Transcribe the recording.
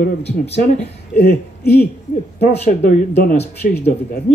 Napisane. I proszę do nas przyjść do wydawnictwa.